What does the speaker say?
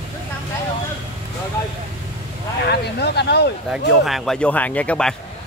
Tiền nước anh ơi. Đang vô hàng và vô hàng nha các bạn.